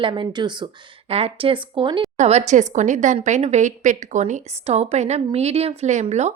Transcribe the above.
Lemon juice add చేసుకొని cover చేసుకొని దానిపైన వెయిట్ పెట్టుకొని స్టవ్ పైన మీడియం ఫ్లేమ్లో.